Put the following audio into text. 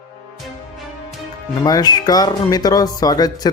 નમસ્કાર મિત્રો, સ્વાગત છે.